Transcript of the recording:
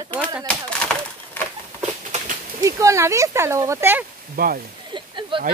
Cosa. Y con la vista lo boté. Vaya.